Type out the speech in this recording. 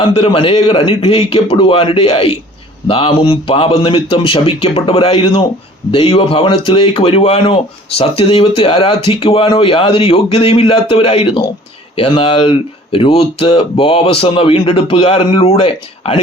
അനേകർ അനുഗ്രഹിക്കപ്പെടുവാനിടയായി. നാമും പാപനിമിത്തം ശപിക്കപ്പെട്ടവരായിരുന്നു. ദൈവഭവനത്തിലേക്ക് വരുവാനോ സത്യദൈവത്തെ ആരാധിക്കുവാനോ യാതൊരു യോഗ്യതയുമില്ലാത്തവരായിരുന്നു. എന്നാൽ രൂത്ത് ബോവസ് എന്ന വീണ്ടെടുപ്പുകാരനിലൂടെ.